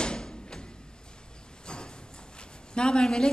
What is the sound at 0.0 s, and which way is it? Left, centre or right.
Music, centre.